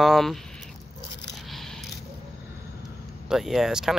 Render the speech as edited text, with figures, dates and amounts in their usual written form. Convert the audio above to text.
But yeah, it's kind